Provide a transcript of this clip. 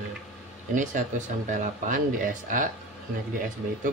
Ini 1 sampai 8 di SA, naik di SB itu.